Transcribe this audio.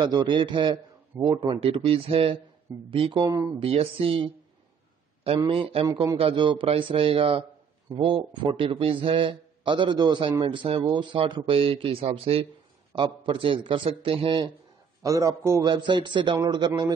का जो रेट है वो 20 रुपीज़ है। BCom, BSc, MA, MCom का जो प्राइस रहेगा वो 40 रुपीज़ है। अदर जो असाइनमेंट्स हैं वो 60 रुपये के हिसाब से आप परचेज कर सकते हैं। अगर आपको वेबसाइट से डाउनलोड करने में